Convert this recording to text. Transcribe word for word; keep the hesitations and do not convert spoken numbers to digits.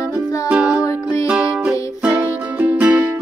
A flower quickly fading.